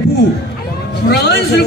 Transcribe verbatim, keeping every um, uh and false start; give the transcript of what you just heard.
Pu France.